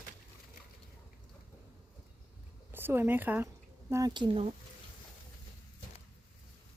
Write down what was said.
สวยไหมคะ น่ากินเนาะ